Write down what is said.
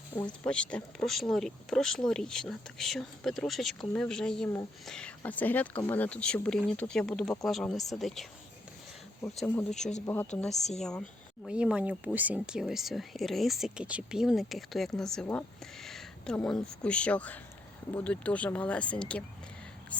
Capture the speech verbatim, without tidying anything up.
Ось, бачите, прошлорі... прошлорічна. Так що петрушечку ми вже їмо. А це грядка в мене тут ще бур'яні, тут я буду баклажани садити. Бо в цьому году щось багато насіяла. Мої манюпусінькі, ось ірисики чи півники, хто як називав. Там он в кущах будуть теж малесенькі.